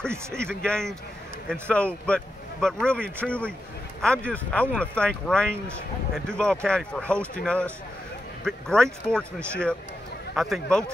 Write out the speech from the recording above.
Preseason games. And so, but really and truly, I want to thank Raines and Duval County for hosting us. Great sportsmanship. I think both